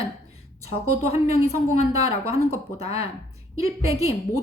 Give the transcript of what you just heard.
적어도 한 명이 성공한다라고 하는 것보다 1 빼기.